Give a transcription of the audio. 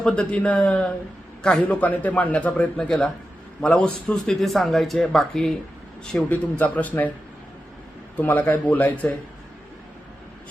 पद्धतीनं काही लोकांनी ते मांडण्याचा प्रयत्न केला. मला वस्तुस्थिती सांगायची आहे, बाकी शेवटी तुमचा प्रश्न आहे, तुम्हाला काय बोलायचं आहे.